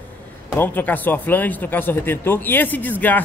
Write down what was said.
Vamos trocar sua flange, trocar seu retentor. E esse desgaste.